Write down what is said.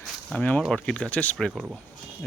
আমি আমার অর্কিড গাছে স্প্রে করব।